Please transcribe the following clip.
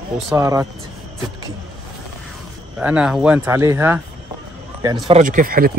وصارت تبكي. فأنا هونت عليها، يعني تفرجوا كيف حالتنا.